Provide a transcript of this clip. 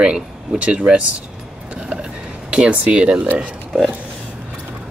Which is rest. Can't see it in there, but.